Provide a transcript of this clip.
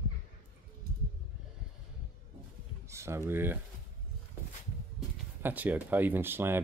So we're patio paving slab.